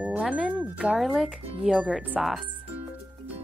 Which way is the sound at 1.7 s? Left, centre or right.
Right.